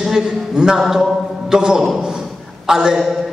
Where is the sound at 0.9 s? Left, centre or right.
Centre.